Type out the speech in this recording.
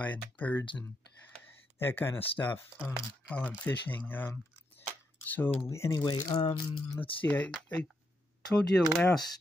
And birds and that kind of stuff while I'm fishing. So anyway, let's see. I told you last